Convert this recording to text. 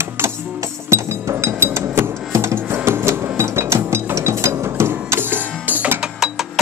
(no speech)